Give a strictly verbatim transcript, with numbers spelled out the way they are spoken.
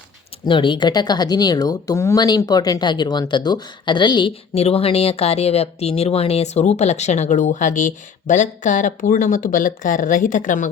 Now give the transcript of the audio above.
ನೋಡಿ, ಘಟಕ ಹದಿನೇಳು ತುಂಬಾ ಇಂಪಾರ್ಟೆಂಟ್ ಆಗಿರುವಂಥದ್ದು. ಅದರಲ್ಲಿ ನಿರ್ವಹಣೆಯ ಕಾರ್ಯವ್ಯಾಪ್ತಿ, ನಿರ್ವಹಣೆಯ ಸ್ವರೂಪ ಲಕ್ಷಣಗಳು, ಹಾಗೆ ಬಲಾತ್ಕಾರ ಪೂರ್ಣ ಮತ್ತು ಬಲಾತ್ಕಾರ ರಹಿತ ಕ್ರಮ.